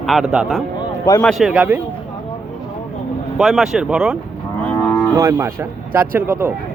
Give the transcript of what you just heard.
8 দাঁত। হ্যাঁ, কয় মাসের গাভীন? কয় মাসের ভরণ? 9 মাস। হ্যাঁ, চাচ্ছেন কত?